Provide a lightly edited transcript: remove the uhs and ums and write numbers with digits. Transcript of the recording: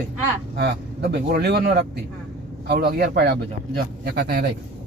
હા. હા, દબાઈ. ઓલો લીવર ન રાખતી. હા. આવડો ગિયર પાડ આ બાજુ. જો, એક હાથ અહીંયા રાખ.